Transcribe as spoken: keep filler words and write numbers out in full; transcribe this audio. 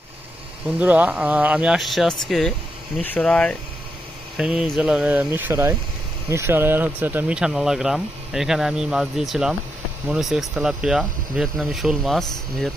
বন্ধুরা, আমি আসছি আজকে মিরসরাই, ফেনী জেলার মিরসরাই। মিরসরাইয়ের হচ্ছে একটা মিঠানালা গ্রাম। এখানে আমি মাছ দিয়েছিলাম মনোসেক্স তেলাপিয়া, ভিয়েতনামি শোল মাছ, ভিয়েত।